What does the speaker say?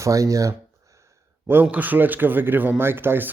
Fajnie. Moją koszuleczkę wygrywa Mike Tyson.